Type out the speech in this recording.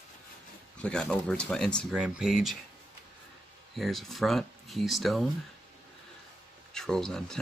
Click on over to my Instagram page. Here's the front, Keystone, Controls on.